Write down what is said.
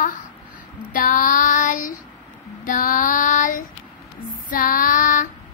Dal, Dal, Za.